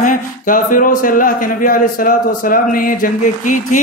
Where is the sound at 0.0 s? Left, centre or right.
Left.